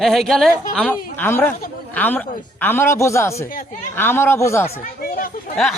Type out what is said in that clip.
সেইকালে আমরা বোঝা আছে, আমারও বোঝা আছে।